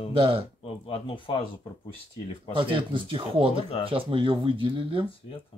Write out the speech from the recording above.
Да. Одну фазу пропустили в последовательности хода. Сейчас мы ее выделили. Цветом.